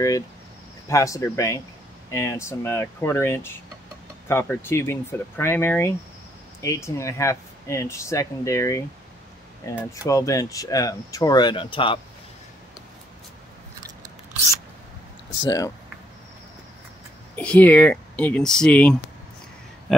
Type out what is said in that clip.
Capacitor bank and some quarter inch copper tubing for the primary, 18.5 inch secondary, and 12 inch toroid on top. So here you can see